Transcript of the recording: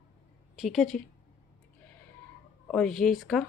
ठीक है जी। और ये इसका।